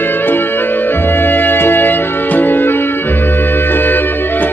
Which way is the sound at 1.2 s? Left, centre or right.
Left.